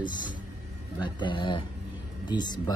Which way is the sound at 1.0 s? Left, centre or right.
Centre.